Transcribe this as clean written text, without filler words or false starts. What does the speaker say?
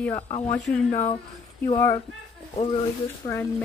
I want you to know you are a really good friend.